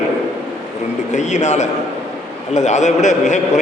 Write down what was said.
ரெண்டு கையினால் அல்லது அதை விட மிக.